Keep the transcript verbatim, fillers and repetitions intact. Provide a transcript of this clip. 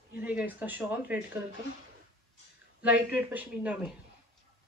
ये रहेगा इसका shawl red colour का, लाइट वेट पश्मीना में।